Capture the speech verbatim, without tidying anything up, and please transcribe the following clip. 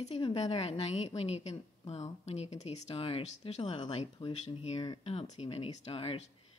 It's even better at night when you can, well, when you can see stars. There's a lot of light pollution here. I don't see many stars.